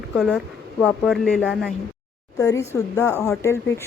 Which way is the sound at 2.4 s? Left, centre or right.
Centre.